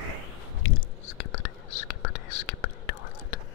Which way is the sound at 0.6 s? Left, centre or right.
Left.